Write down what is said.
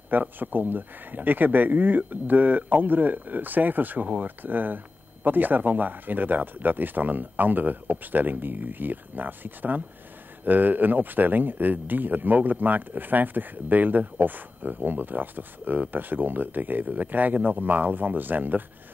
Per seconde. Ja. Ik heb bij u de andere cijfers gehoord. Wat is daarvan waar? Inderdaad, dat is dan een andere opstelling die u hier naast ziet staan. Een opstelling die het mogelijk maakt 50 beelden of 100 rasters per seconde te geven. We krijgen normaal van de zender